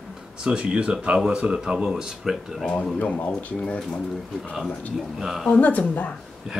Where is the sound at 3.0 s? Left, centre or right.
Left.